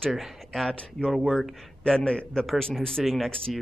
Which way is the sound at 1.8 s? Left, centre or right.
Centre.